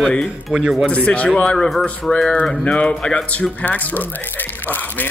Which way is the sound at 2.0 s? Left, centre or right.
Centre.